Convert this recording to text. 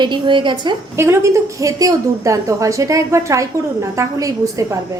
Ready হয়ে গেছে। এগুলো কিন্তু খেতেও দুর্দান্ত হয়, সেটা একবার ট্রাই করুন না, তাহলেই বুঝতে পারবেন।